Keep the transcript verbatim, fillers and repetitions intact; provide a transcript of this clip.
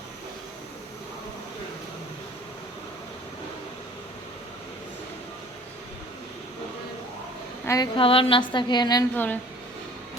আগে খাবার নাস্তা খেয়ে নেন পরে।